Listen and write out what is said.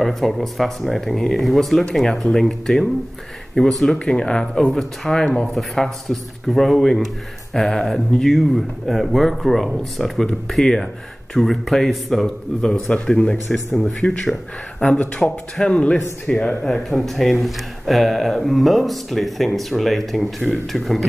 I thought was fascinating. He was looking at LinkedIn. He was looking at, over time, of the fastest growing new work roles that would appear to replace those that didn't exist in the future. And the top 10 list here contained mostly things relating to computers.